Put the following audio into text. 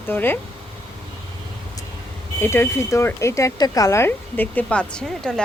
ভিতরে এটার ভিতর এটা একটা কালার দেখতে পাচ্ছেন, এটা।